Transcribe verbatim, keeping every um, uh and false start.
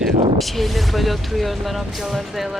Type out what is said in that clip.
Şeyler böyle oturuyorlar, amcalar, dayılar.